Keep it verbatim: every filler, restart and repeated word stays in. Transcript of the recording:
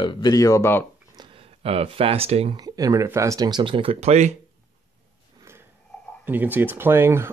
A video about uh, fasting, intermittent fasting. So I'm just gonna click play, and you can see it's playing.